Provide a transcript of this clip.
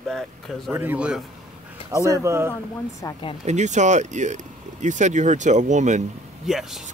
Back because Where do you live? I live. Hold on one second. And you said you heard a woman. Yes.